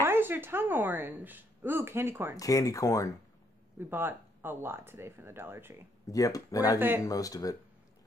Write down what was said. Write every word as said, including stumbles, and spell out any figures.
Why is your tongue orange? Ooh, candy corn. Candy corn. We bought a lot today from the Dollar Tree. Worth Yep, and I've it. eaten most of it.